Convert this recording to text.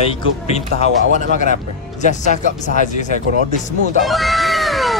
Ikut perintah awak. Awak nak makan apa? Just cakap sahaja, saya akan order semua untuk awak.